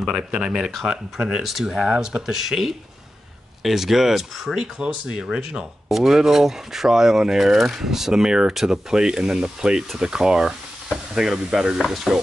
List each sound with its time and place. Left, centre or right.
0.0 s speech: centre
4.7 s speech: centre